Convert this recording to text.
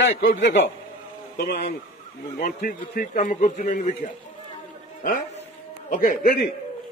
କୋଉଠି ଦେଖ, ତମେ ଗଣ୍ଠି ଠିକ କାମ କରୁଛି ନା ଦେଖିବା। ହଁ, ଓକେ, ରେଡି।